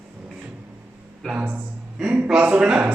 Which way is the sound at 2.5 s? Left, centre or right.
Centre.